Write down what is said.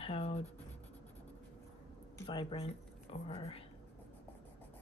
How vibrant or